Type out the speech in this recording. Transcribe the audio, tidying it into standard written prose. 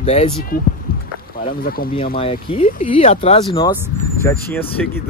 Geodésico. Paramos a Combinha Maia aqui e atrás de nós já tinha seguidor.